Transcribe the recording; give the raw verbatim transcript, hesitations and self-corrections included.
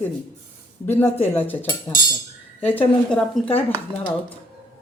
बिना तेलाच्या चटण्या असतात. याच्यानंतर आपण काय भाजणार आहोत?